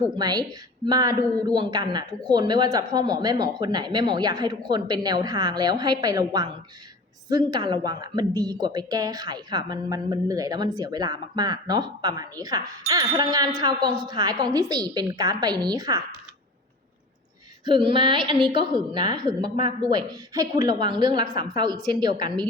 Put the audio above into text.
ถูกไหม มาดูดวงกันนะทุกคนไม่ว่าจะพ่อหมอแม่หมอคนไหนแม่หมออยากให้ทุกคนเป็นแนวทางแล้วให้ไประวัง ซึ่งการระวังอ่ะมันดีกว่าไปแก้ไขค่ะ มันเหนื่อยแล้วมันเสียเวลามากๆเนาะประมาณนี้ค่ะ อ่ะพลังงานชาวกองสุดท้ายกองที่ 4 เป็นการ์ดใบนี้ค่ะ หึงไหมอันนี้ก็หึงนะ หึงมากๆด้วย ให้คุณระวังเรื่องรักสามเศร้าอีกเช่นเดียวกันมี